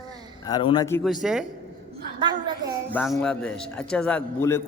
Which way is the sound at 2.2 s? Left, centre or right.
Centre.